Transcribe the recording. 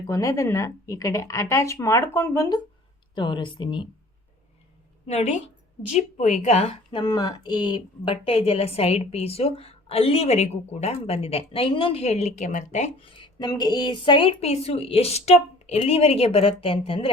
ಅನ್ನೋದನ್ನು ಈ ಕಡೆ ಅಟ್ಯಾಚ್ ಮಾಡ್ಕೊಂಡು ಬಂದು ತೋರಿಸ್ತೀನಿ. ನೋಡಿ, ಜಿಪ್ಪು ಈಗ ನಮ್ಮ ಈ ಬಟ್ಟೆ ಇದೆಯಲ್ಲ ಸೈಡ್ ಪೀಸು, ಅಲ್ಲಿವರೆಗೂ ಕೂಡ ಬಂದಿದೆ. ನಾನು ಇನ್ನೊಂದು ಹೇಳಲಿಕ್ಕೆ ಮತ್ತೆ ನಮಗೆ ಈ ಸೈಡ್ ಪೀಸು ಎಲ್ಲಿವರೆಗೆ ಬರುತ್ತೆ ಅಂತಂದರೆ.